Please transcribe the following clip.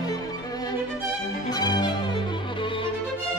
(no speech)